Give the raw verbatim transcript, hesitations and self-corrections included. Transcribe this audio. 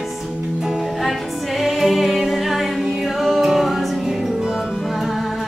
That I can say that I am yours and you are mine.